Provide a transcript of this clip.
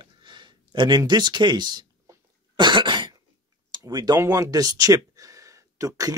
And in this case, we don't want this chip to